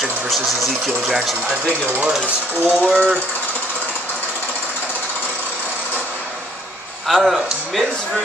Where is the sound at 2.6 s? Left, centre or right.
Left.